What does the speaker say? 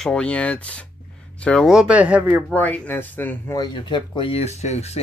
Units. So a little bit heavier brightness than what you're typically used to seeing.